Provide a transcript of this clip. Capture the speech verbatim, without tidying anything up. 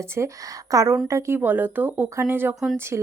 গেছে। কারণটা কি বলতো, ওখানে যখন ছিলাম।